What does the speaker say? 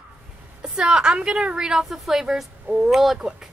So I'm gonna read off the flavors really quick.